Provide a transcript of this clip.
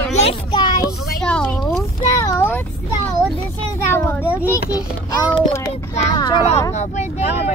Yes, guys. So this is our building. Our car over there.